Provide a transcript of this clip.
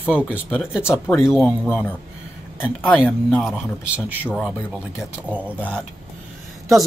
Focus, but it's a pretty long runner, and I am not 100% sure I'll be able to get to all of that. Does